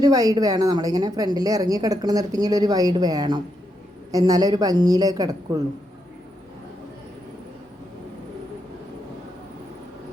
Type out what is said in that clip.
ഒരു വൈഡ് വേണം. നമ്മളിങ്ങനെ ഫ്രണ്ടിൽ ഇറങ്ങി കിടക്കണ നിർത്തിയെങ്കിലും ഒരു വൈഡ് വേണം, എന്നാലേ ഒരു ഭംഗിയിലേ കിടക്കുള്ളൂ.